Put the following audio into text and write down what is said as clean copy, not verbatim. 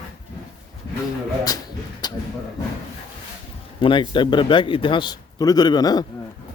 মানে একবারে ব্যাক ইতিহাস তুলি ধরিবে না? হ্যাঁ।